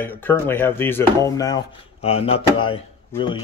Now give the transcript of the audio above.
I currently have these at home now. Not that I really